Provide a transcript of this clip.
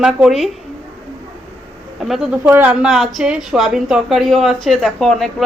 রান্না করি। আমরা তো দুপুরে রান্না আছে, সোয়াবিন তরকারিও আছে, দেখো অনেকগুলো।